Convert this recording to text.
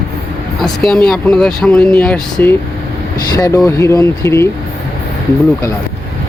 আজকে আমি আপনাদের সামনে নিয়ে আসছি shadow Heron 3 blue colour.